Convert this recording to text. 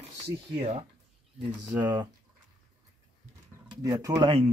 See here, there are two lines.